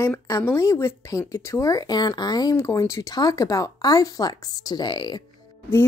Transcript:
I'm Emily with Paint Couture, and I'm going to talk about iFlex today.